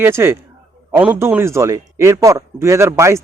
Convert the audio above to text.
গিয়েছে অনূর্ধ্ব 19 দলে। এরপর 2022।